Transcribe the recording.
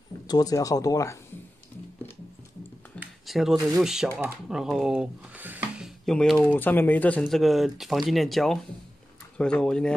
桌子要好多了。现在桌子又小啊，然后又没有上面没这层这个防静电胶，所以说我今天。